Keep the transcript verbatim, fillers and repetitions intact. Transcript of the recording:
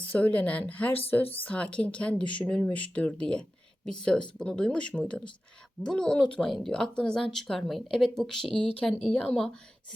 Söylenen her söz sakinken düşünülmüştür diye bir söz. Bunu duymuş muydunuz? Bunu unutmayın diyor. Aklınızdan çıkarmayın. Evet, bu kişi iyiyken iyi ama siz